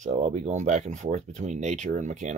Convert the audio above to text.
So I'll be going back and forth between nature and mechanical.